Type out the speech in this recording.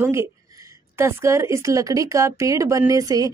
होंगे। तस्कर इस लकड़ी का पेड़ बनने से।